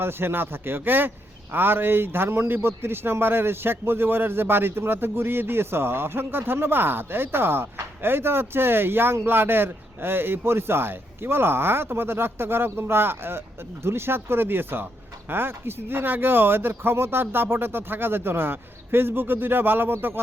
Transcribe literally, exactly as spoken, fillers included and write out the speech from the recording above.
বাংলাদেশে না থাকে, ওকে। আর এই ধানমন্ডি বত্রিশ নম্বরের শেখ মুজিবুরের যে বাড়ি তোমরা তো গুড়িয়ে দিয়েছ, অসংখ্য ধন্যবাদ। এই তো এই তো হচ্ছে ইয়াং ব্লাডের এই পরিচয়, কি বলো? হ্যাঁ, তোমাদের রক্ত গরম তোমরা ধুলিসাৎ করে দিয়েছ। হ্যাঁ, কিছুদিন আগেও এদের ক্ষমতার দাপটে তো থাকা যেত না, ফেসবুকে দুইটা ভালো মতো।